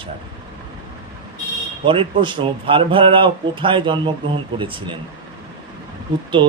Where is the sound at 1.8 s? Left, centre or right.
Centre.